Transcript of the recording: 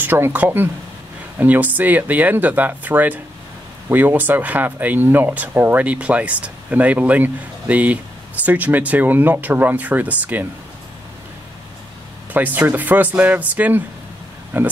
Strong cotton, and you'll see at the end of that thread we also have a knot already placed, enabling the suture material not to run through the skin. Place through the first layer of skin and the